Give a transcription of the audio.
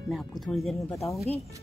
मैं आपको थोड़ी देर में बताऊंगी।